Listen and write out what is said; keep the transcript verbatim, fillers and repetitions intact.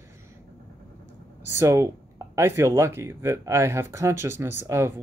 So I feel lucky that I have consciousness of